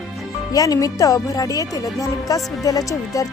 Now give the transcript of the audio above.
या निमित्त भराडी येथील ज्ञानविकास विद्यालयाचे विद्यार्थी.